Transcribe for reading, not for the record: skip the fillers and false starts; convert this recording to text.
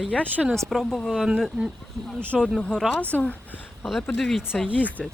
Я ще не спробувала жодного разу, але подивіться, їздять.